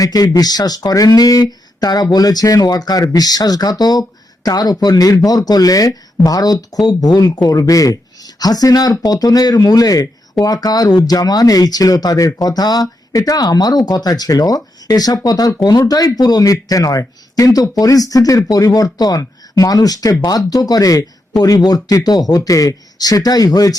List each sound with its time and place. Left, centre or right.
0.0 s speech: left